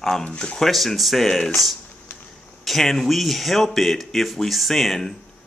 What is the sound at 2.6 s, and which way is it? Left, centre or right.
Speech, centre.